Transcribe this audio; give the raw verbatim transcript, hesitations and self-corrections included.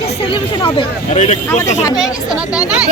Celebration হবে। আমাদের হয়ে গেছে না, তাই না?